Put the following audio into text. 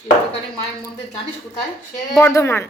কালী মায়ের মন্দির জানিস কোথায়? সে বর্ধমান।